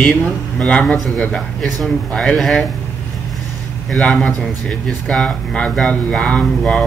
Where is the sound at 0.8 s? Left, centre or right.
Centre.